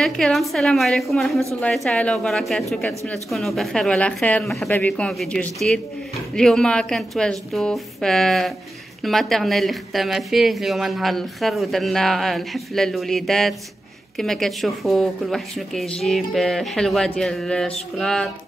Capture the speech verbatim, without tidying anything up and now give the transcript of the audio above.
الكرام، السلام عليكم ورحمة الله تعالى وبركاته. كنتمنى تكونوا بخير وعلى خير. مرحبا بكم في فيديو جديد. اليوم كنتواجدوا في ال maternelle اللي خدامه فيه. اليوم نهار الآخر ودرنا الحفلة للوليدات. كما كتشوفوا كل واحد شنو كيجيب، حلوة ديال الشوكولات.